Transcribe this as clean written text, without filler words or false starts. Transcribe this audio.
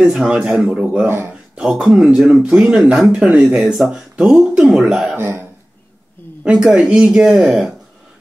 상황을 잘 모르고요. 네. 더 큰 문제는 부인은 남편에 대해서 더욱더 몰라요. 네. 그러니까 이게.